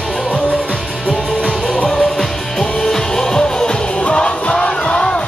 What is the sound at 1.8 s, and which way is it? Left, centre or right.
Music, centre.